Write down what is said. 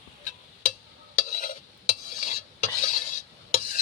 (no speech)